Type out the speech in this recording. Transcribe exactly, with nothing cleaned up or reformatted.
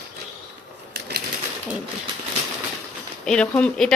এই যে এরকম এটা।